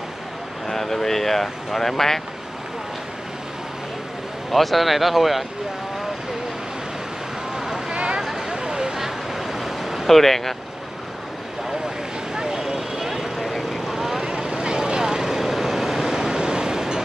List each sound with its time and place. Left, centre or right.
0.7 s vehicle: centre
4.5 s speech: centre
7.5 s a sound: centre
7.9 s a sound: right
8.2 s vehicle: centre
10.0 s speech: centre
12.4 s vehicle: centre
13.4 s vehicle: centre
14.2 s vehicle: right